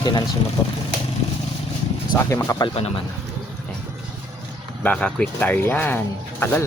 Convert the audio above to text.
Maintenance yung motor. Sa akin makapal pa naman. Ayan. Baka quick tire yan. Tagal.